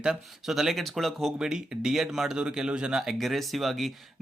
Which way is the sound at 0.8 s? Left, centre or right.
Centre.